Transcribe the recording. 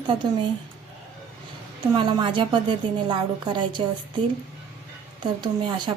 तुम्हाला माझ्या पद्धतीने लाडू करायचे असतील तर तुम्ही अशा.